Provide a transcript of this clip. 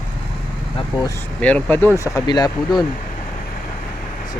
Tapos meron pa doon sa kabila po doon. Sa